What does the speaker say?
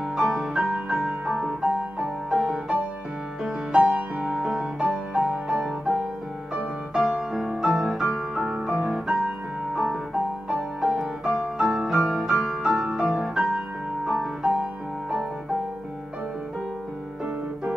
(no speech)